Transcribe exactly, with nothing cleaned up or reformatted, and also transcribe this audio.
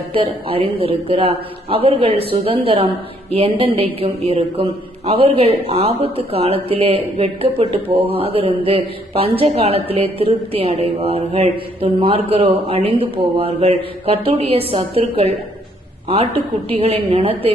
கர்த்தர் அறிந்திருக்கிறார். அவர்கள் சுதந்தரம் என்றென்றைக்கும் இருக்கும். அவர்கள் ஆபத்து காலத்திலே வெட்கப்பட்டு போகாதிருந்து பஞ்ச காலத்திலே திருப்தி அடைவார்கள். துன்மார்க்கரோ அழிந்து போவார்கள். கர்த்தருடைய சத்துருக்கள் ஆட்டுக்குட்டிகளின் நிணத்தை.